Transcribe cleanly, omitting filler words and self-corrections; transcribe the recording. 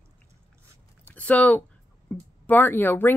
So, ring.